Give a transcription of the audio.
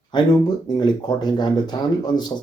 അതിനു മുമ്പ് നിങ്ങൾ ഈ കോട്ടയംകാരന്റെ ചാനൽ ഒന്ന്